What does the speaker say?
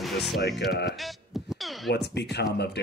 Just like what's become of